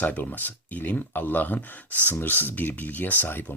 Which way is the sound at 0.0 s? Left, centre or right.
Left.